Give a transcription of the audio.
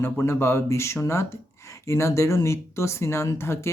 অন্নপূর্ণা, বাবা বিশ্বনাথ, এনাদেরও নিত্য স্নান থাকে।